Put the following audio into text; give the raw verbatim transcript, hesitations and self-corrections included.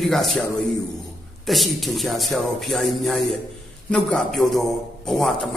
ကဆရာတော်ကြီးကိုသက်ရှိထင်ရှားဆရာတော်ဘုရားကြီးများရဲ့နှုတ်ကပြောသောဘဝတမိုင်း။